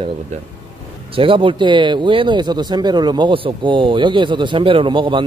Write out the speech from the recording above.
여러분들. 제가 볼 때 우에노에서도 센베로를 먹었었고 여기에서도 센베로를 먹어봤는데.